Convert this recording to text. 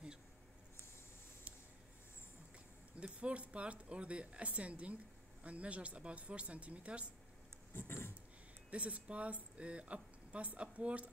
Here. Okay. The fourth part, or the ascending, and measures about 4 centimeters. This is passed upwards.